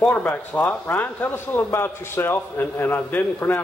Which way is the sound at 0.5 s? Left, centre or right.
Left.